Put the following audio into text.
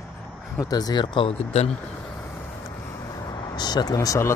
وتزهير قوي جدا. الشتلة ما شاء الله.